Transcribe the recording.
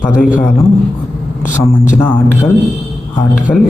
పదవీ కాలం సంబంధించిన ఆర్టికల్.